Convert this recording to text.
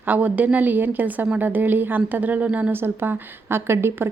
ಆ ಒದ್ದೆನಲ್ಲಿ ಏನು ಕೆಲಸ ಮಾಡೋದು ಹೇಳಿ? ಅಂಥದ್ರಲ್ಲೂ ನಾನು ಸ್ವಲ್ಪ ಆ ಕಡ್ಡಿ.